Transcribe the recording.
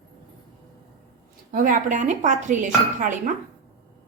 હવે આપણે આને પાથરી લઈશું થાળીમાં.